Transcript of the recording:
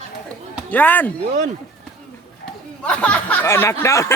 Yan! Yun. Ah, knockdown.